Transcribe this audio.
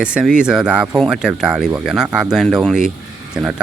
ဆင်ပြီးဆိုတော့ဒါဖုန်း adapter လေးပေါ့ဗျာနော်။အားသွင်းတုံးလေးကျွန်တော်။